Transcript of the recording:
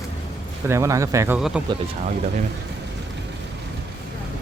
แสดงว่าร้านกาแฟเขาก็ต้องเปิดแต่เช้าอยู่แล้วใช่ไหม?